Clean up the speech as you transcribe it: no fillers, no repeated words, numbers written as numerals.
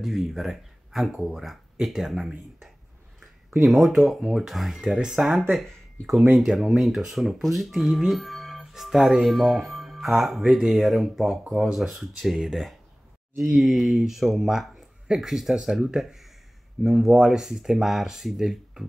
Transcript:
Di vivere ancora eternamente. Quindi molto molto interessante, i commenti al momento sono positivi, staremo a vedere un po' cosa succede. Insomma, questa salute non vuole sistemarsi del tutto.